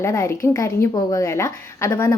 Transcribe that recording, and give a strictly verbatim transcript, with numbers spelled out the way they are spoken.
നല്ലതായിരിക്കും, കരിഞ്ഞു പോകുകയില്ല. അഥവാ.